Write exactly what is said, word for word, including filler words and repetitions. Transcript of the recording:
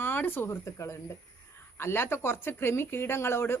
സുഹൃത്തുക്കളുണ്ട്. അല്ലാത്ത കുറച്ച് കൃമി കീടങ്ങളോട്.